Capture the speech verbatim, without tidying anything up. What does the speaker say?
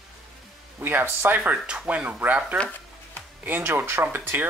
We have Cipher Twin Raptor, Angel Trumpeter.